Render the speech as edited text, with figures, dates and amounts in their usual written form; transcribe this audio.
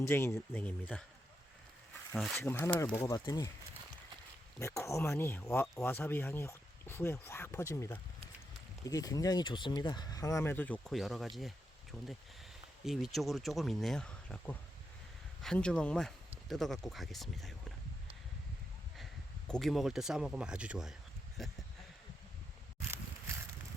쟁이냉입니다. 지금 하나를 먹어봤더니 매콤하니 와사비 향이 후에 확 퍼집니다. 이게 굉장히 좋습니다. 항암에도 좋고 여러 가지에 좋은데 이 위쪽으로 조금 있네요. 그래갖고 한 주먹만 뜯어 갖고 가겠습니다. 요거는 고기 먹을 때 싸 먹으면 아주 좋아요.